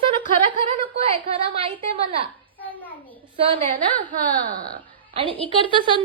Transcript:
खरं खरं नको आहे, खरं माहित आहे मला. सन आहे ना. हा, आणि इकडचं सन.